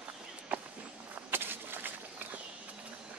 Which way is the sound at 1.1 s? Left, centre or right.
Right.